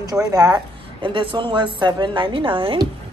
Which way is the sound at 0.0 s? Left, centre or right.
Centre.